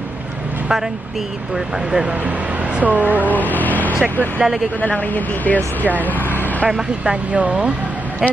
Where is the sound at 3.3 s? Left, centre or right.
Left.